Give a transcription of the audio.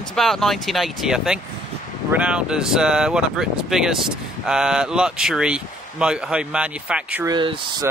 It's about 1980, I think. Renowned as one of Britain's biggest luxury motorhome manufacturers.